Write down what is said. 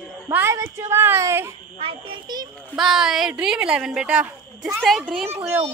Bye बच्चों, bye. IPL team. Bye. Dream 11 बेटा, जिससे ड्रीम पूरे होंगे।